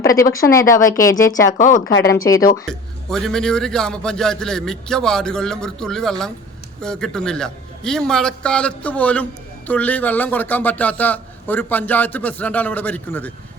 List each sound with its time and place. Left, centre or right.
0.0 s a man's voice: centre
1.5 s speech: left
2.6 s a man's voice: centre